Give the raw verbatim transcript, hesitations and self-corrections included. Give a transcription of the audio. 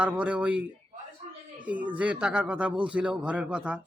তারপরে ওই এই যে টাকার কথা বলছিল, ঘরের কথা।